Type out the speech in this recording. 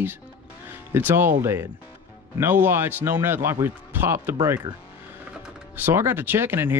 It's all dead. No lights, no nothing, like we popped the breaker. So I got to checking in here.